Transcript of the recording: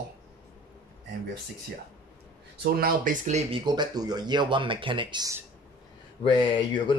And we have 6 here. So now basically we go back to your year 1 mechanics, where you're going